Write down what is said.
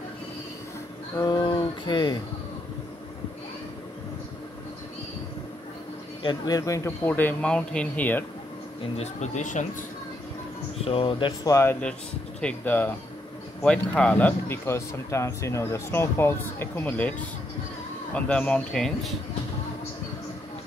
Okay, and we are going to put a mountain here in these positions. So that's why let's take the white color, because sometimes the snowfalls accumulates on the mountains.